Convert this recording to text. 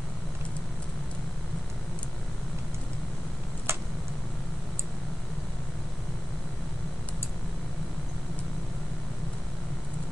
(no speech)